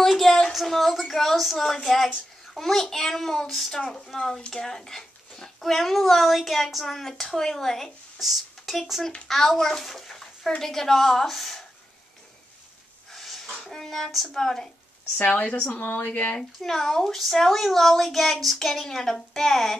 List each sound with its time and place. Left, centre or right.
0.0 s a sound: centre
0.5 s a woman's voice: centre
3.7 s a child's voice: centre
8.2 s a child's voice: centre
13.1 s sneeze: centre
13.6 s a child's voice: centre
15.1 s speech: left
16.3 s a child's voice: centre